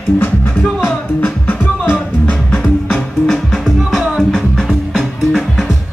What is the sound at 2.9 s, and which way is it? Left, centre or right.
Music, centre.